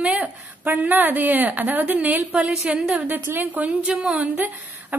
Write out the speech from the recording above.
பண்ணா அது, அதாவது நெயில் பாலிஷ் எந்த விதத்துலயும் கொஞ்சமும் வந்து.